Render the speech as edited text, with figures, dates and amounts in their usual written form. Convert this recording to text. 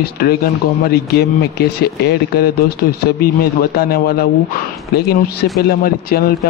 इस ड्रैगन को हमारी गेम में कैसे ऐड करें दोस्तों, सभी मैं बताने वाला हूँ। लेकिन उससे पहले हमारे चैनल पे।